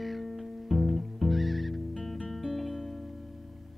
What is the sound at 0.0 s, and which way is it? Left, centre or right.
Music, centre.